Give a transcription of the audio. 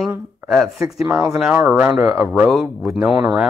At 60 miles an hour around a road with no one around.